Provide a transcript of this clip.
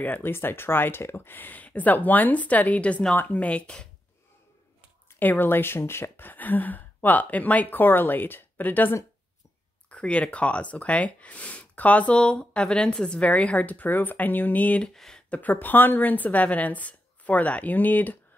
At least I try to, is that one study does not make a relationship. Well, it might correlate, but it doesn't create a cause, okay? Causal evidence is very hard to prove, and you need the preponderance of evidence for that. You need